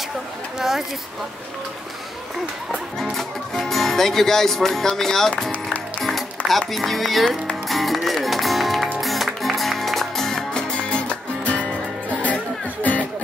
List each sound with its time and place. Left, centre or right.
0.6 s speech: centre
3.0 s speech: centre
5.5 s music: left
6.0 s music: centre
6.7 s speech: centre
7.6 s music: centre; by 11.6 s left